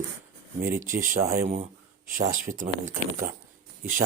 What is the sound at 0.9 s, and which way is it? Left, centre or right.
Speech, right.